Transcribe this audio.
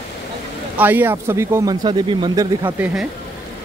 आइए आप सभी को मनसा देवी मंदिर दिखाते हैं।